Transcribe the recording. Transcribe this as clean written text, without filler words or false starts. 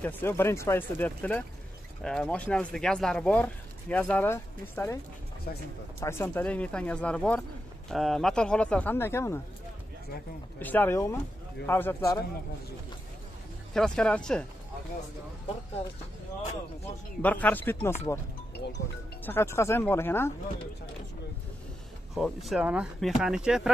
Yo'q, birinchi pozitsiya deyaptilar. Mashinamizda gazlari bor. Gazlari nechtalik? 80 ta. 80 talik metan gazlari bor. Motor holatlari qanday aka buni? Zakon. Ishlari yo'qmi? Xarajatlari? Kraskalarichi? Bir qarich пятно si bor. Chaqa chuqasi ham bor ekan, a? Xo'p, ichi ana mexanika.